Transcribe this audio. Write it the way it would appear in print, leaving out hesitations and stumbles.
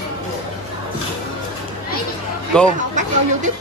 Cô. Bắt vô YouTube.